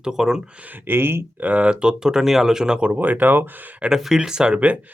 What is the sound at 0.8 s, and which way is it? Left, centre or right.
Speech, right.